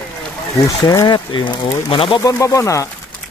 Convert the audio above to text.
Buset, ieu mah euy. Mana babon-babona?